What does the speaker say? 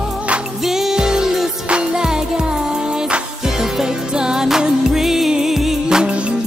Then this flag eyes with a fake diamond ring.